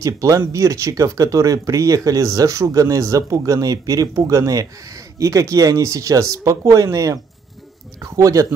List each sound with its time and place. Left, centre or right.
0.0 s speech: right